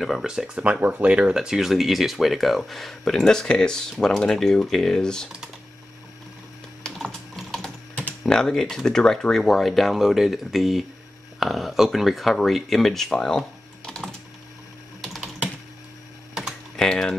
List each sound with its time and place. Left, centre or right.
0.0 s speech: centre
0.7 s speech: right; by 5.3 s centre
6.8 s typing: centre
8.3 s speech: centre
15.0 s typing: centre
16.7 s typing: centre